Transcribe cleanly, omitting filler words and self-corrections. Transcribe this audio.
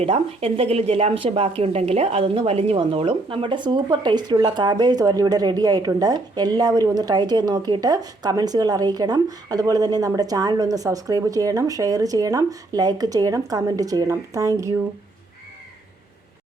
ഇടാം. എന്തെങ്കിലും ജലാംശം ബാക്കിയുണ്ടെങ്കിൽ അതൊന്ന് വലിഞ്ഞു വന്നോളും. നമ്മുടെ സൂപ്പർ ടേസ്റ്റിലുള്ള കാബേജ് തോരൻ ഇവിടെ റെഡി ആയിട്ടുണ്ട്. എല്ലാവരും ഒന്ന് ട്രൈ ചെയ്ത് നോക്കിയിട്ട് കമൻസുകൾ അറിയിക്കണം. അതുപോലെ തന്നെ നമ്മുടെ ചാനലൊന്ന് സബ്സ്ക്രൈബ് ചെയ്യണം, ഷെയർ ചെയ്യണം, ലൈക്ക് ചെയ്യണം, കമൻറ്റ് ചെയ്യണം. Thank.